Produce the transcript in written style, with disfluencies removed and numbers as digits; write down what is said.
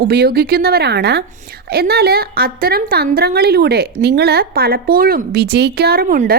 ഉപയോഗിക്കുന്നവരാണ്. എന്നാൽ അത്തരം തന്ത്രങ്ങളിലൂടെ നിങ്ങൾ പലപ്പോഴും വിജയിക്കാറുമുണ്ട്.